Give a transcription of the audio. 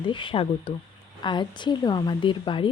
স্বাগত। আজ ছিল আমাদের বাড়ির।